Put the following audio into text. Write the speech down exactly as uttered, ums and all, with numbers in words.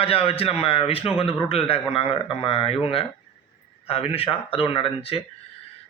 ராஜா வச்சு நம்ம விஷ்ணுவுக்கு வந்து ப்ரூட்டல் அட்டாக் பண்ணாங்க நம்ம இவங்க அஹ் வினுஷா. அது ஒன்று நடந்துச்சு.